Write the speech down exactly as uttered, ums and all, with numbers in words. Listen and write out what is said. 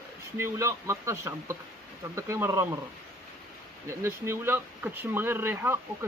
شنيوله ما تبقاش تعضك، تعضك غير مرة مرة، لأن شنيوله كتشم غير الريحة.